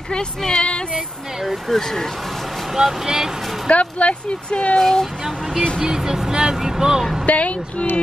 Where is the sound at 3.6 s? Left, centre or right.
Left.